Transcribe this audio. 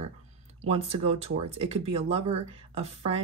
Wants to go towards. It could be a lover, a friend.